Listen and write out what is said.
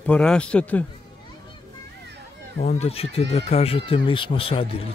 Porastete, onda ćete da kažete mi smo sadili.